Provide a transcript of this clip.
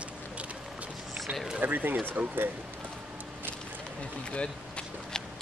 Say, really? Everything is okay. Anything good?